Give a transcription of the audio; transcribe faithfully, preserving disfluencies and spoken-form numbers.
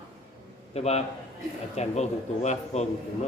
แต่ว่าอาจารย์เว้าตรงๆว่าเว้าตรงๆเนาะ.